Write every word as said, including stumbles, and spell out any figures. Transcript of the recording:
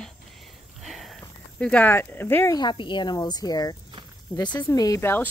We've got very happy animals here. This is Maybelle.